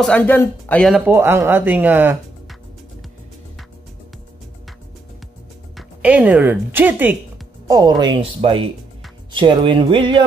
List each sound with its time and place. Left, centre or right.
0.0 s speech: centre
5.8 s speech: centre